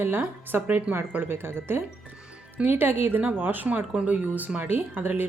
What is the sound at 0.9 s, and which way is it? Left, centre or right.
Speech, right.